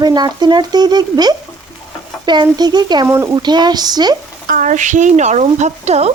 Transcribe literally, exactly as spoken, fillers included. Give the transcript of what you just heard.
নাড়তে নাড়তেই দেখবে প্যান থেকে কেমন উঠে আসছে, আর সেই নরম ভাবটাও।